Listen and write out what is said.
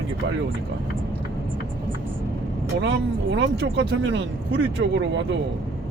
게 빨리 오니까. 오남 쪽 같으면은 구리 쪽으로 와도.